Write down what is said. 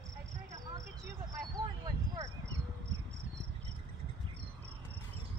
I tried to honk at you, but my horn wouldn't work.